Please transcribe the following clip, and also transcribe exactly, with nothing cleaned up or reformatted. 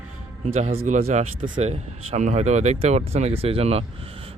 জাহাজগুলো যে আসতেছে সামনে, হয়তো বা দেখতে পারতেছে না কিছু, এই জন্য।